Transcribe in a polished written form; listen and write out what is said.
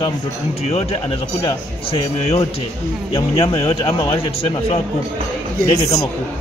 Mtu yoyote anaweza kula sehemu yoyote ya mnyama yoyote, ama wacha tuseme swa kuku, ndege kama kuku.